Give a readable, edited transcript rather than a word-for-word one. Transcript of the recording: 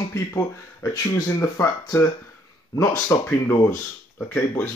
People are choosing the fact to not stop indoors, okay, but it's